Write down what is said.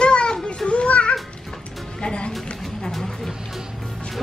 Hampir semua. Gak ada lagi, gak ada lagi.